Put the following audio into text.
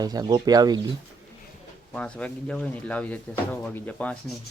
છે. ગોપી આવી ગઈ. 5 વાગી ગયા હોય ને એટલે આવી જાય. 6 વાગી ગયા, 5 નહીં.